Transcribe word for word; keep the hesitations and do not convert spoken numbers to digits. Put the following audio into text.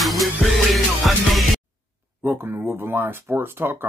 Do it big. I know you. Welcome to Wolverine Sports Talk.